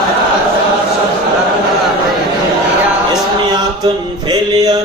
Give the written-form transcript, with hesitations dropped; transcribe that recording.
ইসমিয়াতুন ফেলিয়াতুন।